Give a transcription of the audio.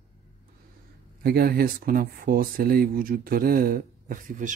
اگر حس کنم فاصله وجود داره، وقتی فشار.